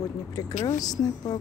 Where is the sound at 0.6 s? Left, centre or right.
Left.